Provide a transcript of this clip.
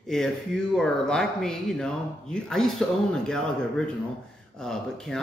If you are like me, you know, I used to own a Galaga original, but can